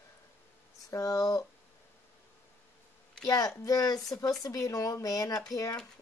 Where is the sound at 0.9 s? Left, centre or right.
Left.